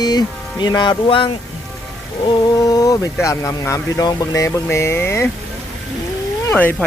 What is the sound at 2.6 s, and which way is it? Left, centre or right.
Speech, left.